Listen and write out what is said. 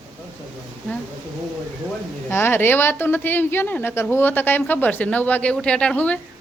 હા, રેવાતું નથી એમ કયો ને, નકર હુવો તો કાંઈ ખબર છે, 9 વાગે ઉઠે અટાણ હુવે.